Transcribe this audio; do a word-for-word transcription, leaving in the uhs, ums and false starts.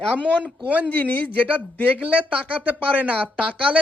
এমন কোন জিনিস যেটা দেখলে তাকাতে পারে না, তাকালে?